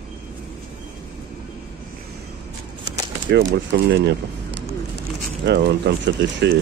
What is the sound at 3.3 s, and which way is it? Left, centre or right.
Speech, right.